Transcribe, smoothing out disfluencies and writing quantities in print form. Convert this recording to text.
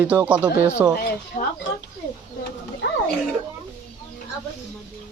তো কত পেয়েছো?